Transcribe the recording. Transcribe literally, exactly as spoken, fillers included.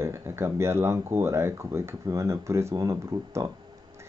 E cambiarla ancora, ecco perché prima ne ho preso uno brutto.